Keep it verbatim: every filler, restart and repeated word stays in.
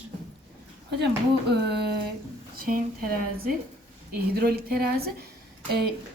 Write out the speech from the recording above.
Hocam bu e, şeyin terazi, e, hidrolik terazi e,